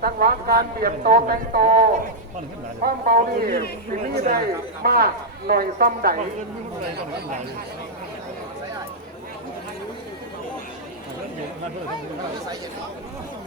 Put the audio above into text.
จังหวะการเปลี่ยนโตแต่งโต ความเบานี่สิมีได้มากหน่อยซ้ำใด